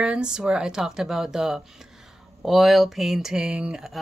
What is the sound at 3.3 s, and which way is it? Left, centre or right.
Speech, centre.